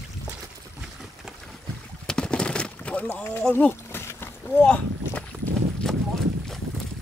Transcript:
មកនោះវ៉ា។